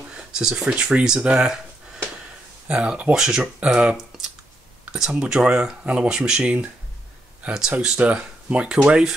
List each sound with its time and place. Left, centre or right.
0.1 s speech: centre
2.7 s speech: centre
5.1 s speech: centre